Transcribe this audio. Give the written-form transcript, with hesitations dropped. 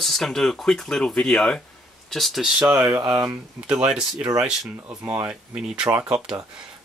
Just going to do a quick little video just to show the latest iteration of my mini tricopter.